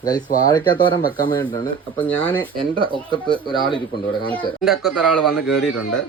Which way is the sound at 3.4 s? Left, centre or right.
Centre.